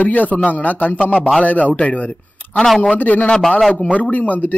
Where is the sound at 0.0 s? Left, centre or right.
Left.